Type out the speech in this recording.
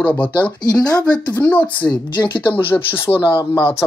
robotę i nawet w nocy, dzięki temu, że przysłona ma